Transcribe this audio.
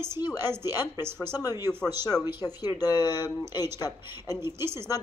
See you as the Empress. For some of you, for sure, we have here the age gap. And if this is not